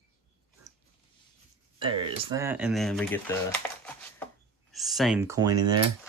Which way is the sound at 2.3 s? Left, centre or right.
Centre.